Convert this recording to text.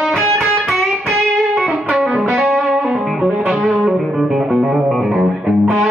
(no speech)